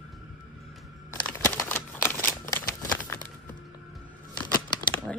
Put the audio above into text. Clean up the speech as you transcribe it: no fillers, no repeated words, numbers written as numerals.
What